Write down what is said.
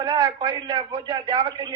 கோயில்ல பூஜை தேவக்கன்னி.